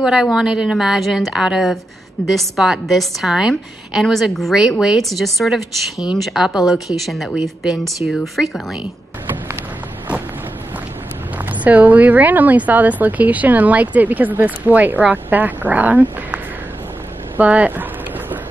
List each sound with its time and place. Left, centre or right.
0.0 s a woman's voice: centre
11.6 s speech: right
17.4 s speech: right